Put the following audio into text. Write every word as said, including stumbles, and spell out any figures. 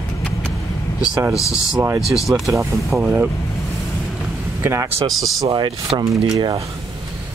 Just has the slides, just lift it up and pull it out. You can access the slide from the uh,